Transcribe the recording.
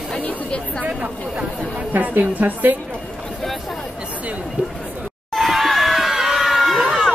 I need to get some. Testing, testing.